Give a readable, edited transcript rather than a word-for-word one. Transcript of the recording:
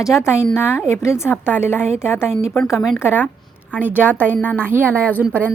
ज्या ताईंना एप्रिलचा हप्ता आलेला आहे त्या ताईंनी पण कमेंट करा आणि ज्या ताईंना नाही आला आहे अजूनपर्यंत.